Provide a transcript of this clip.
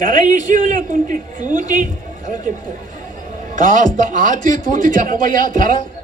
ధర ఇష్యూలో కొంచెం చూచి ధర చెప్పు. కాస్త ఆచి తూచి చెప్పవయ్యా ధర.